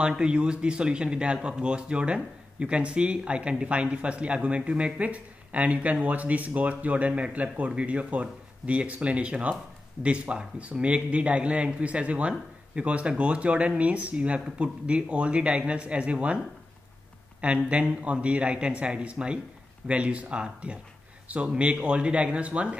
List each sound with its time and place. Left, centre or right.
0.0 s speech: centre